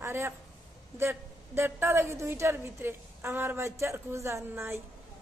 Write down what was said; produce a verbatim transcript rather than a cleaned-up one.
আর এক দেড় দেড়টা থেকে দুইটার ভিতরে আমার বাচ্চার খোঁজ আর নাই।